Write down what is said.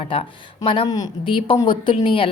మనం దీపం ఒత్తుల్ని ఎలా